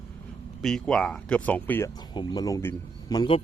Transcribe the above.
ปีกว่าเกือบ2 ปีอะผมมาลงดิน มันก็